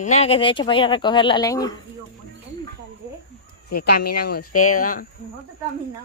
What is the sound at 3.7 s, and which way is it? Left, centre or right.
Speech, left.